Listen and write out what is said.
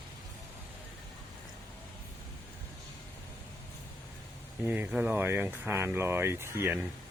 นี่ก็ลอยอังคารลอยเทียน